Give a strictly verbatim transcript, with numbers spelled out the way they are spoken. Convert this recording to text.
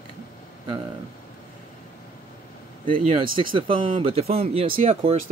Uh, you know, it sticks to the foam, but the foam, you know, see how coarse